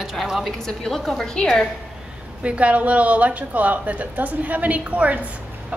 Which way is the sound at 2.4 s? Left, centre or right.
Right.